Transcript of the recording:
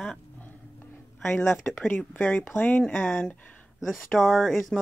I left it very plain, and the star is